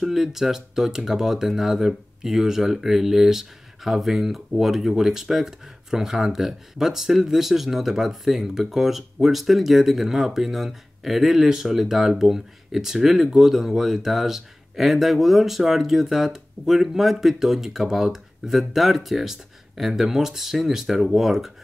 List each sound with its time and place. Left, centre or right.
0.0 s speech: centre